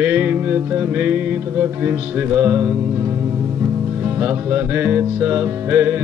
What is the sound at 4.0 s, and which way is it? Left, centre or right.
Music, right.